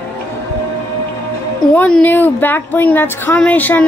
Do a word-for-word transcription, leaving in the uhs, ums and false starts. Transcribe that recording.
One new back bling, that's Kame.